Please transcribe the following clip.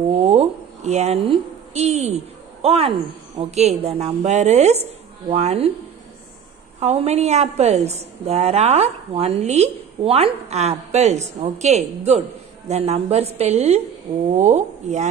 O N E, 1. Okay, the number is 1. How many apples? There are only 1 apples. Okay, good. The number spell O-N-E.